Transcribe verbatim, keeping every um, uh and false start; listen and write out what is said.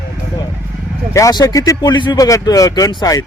हे अशा किती पोलीस विभागात गन्स आहेत?